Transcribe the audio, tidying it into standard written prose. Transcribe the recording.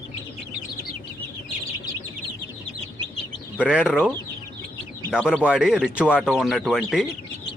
Breeder double body rich వాటం ఉన్నటువంటి.